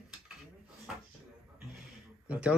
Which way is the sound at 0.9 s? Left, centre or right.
Centre.